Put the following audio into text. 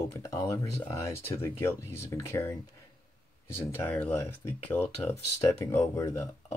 Open Oliver's eyes to the guilt he's been carrying his entire life, the guilt of stepping over the